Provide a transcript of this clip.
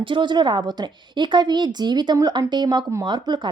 మంచి రోజులు రాబోతున్నాయి. ఇక అవి జీవితంలో అంటే మాకు మార్పులు.